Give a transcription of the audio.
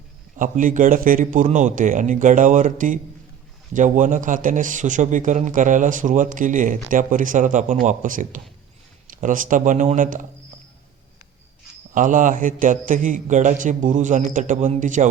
आपली गडफेरी पूर्ण होते आणि गडावरती ज्या वन खात्याने सुशोभीकरण करायला सुरुवात केली आहे त्या परिसरात आपण वापस येतो. रस्ता बनवण्यात आला आहे, त्यातही गडाचे बुरुज आणि तटबंदीचे.